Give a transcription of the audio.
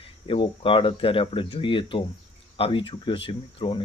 એવો કાળ અત્યારે આપણે જોઈએ તો આવી ચૂક્યો છે મિત્રો. અને